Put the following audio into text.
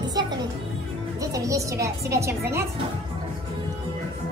Десертами. Детям есть себя чем занять.